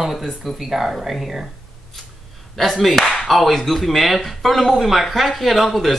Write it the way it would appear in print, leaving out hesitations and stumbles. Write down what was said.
With this goofy guy right here. That's me, always goofy man. From the movie My Crackhead Uncle, there's